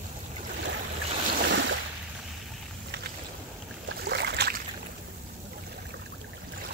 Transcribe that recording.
(no speech)